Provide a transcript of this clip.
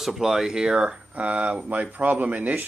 Supply here. My problem initially.